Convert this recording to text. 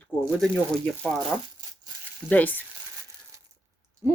До нього є пара десь.